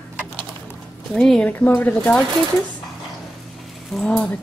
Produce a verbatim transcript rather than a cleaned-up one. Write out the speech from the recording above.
Delaney, you gonna come over to the dog cages? Oh, the